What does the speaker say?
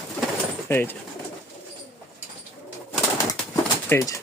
এই যে, এই যে।